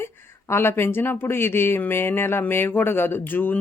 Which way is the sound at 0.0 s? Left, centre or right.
Left.